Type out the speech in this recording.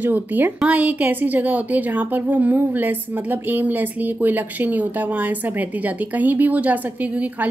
जो होती है, हाँ एक ऐसी जगह होती है जहाँ पर वो मूवलेस मतलब एमलेसली, कोई लक्ष्य नहीं होता, वहाँ ऐसा बहती जाती है, कहीं भी वो जा सकती है क्योंकि खाली।